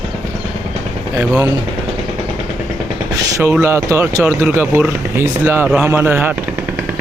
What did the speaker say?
এবং শৌলা, চর দুর্গাপুর, হিজলা, রহমানের হাট।